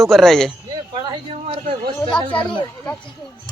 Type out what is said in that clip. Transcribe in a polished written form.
क्यों कर रहा है ये? ये पढ़ाई के मारता है, बहुत स्ट्रगल करना है।